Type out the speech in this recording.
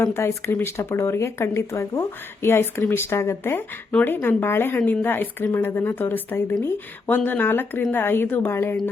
ಅಂತ ice cream ಇಷ್ಟಪಡೋರಿಗೆ ಖಂಡಿತವಾಗೂ ಈ ಐಸ್ ಕ್ರೀಮ್ ಇಷ್ಟ ಆಗುತ್ತೆ. ನೋಡಿ, ನಾನು ಬಾಳೆಹಣ್ಣಿಂದ ಐಸ್ ಕ್ರೀಮ್ ಮಾಡೋದನ್ನು ತೋರಿಸ್ತಾ ಇದ್ದೀನಿ. ಒಂದು 4ರಿಂದ 5 ಬಾಳೆಹಣ್ಣು.